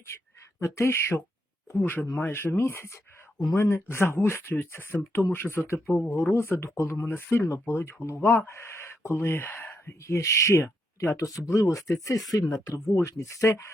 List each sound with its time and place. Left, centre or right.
0.6 s speech: left
1.7 s speech: left
8.4 s speech: left
11.8 s speech: centre
12.3 s speech: left
12.6 s speech: left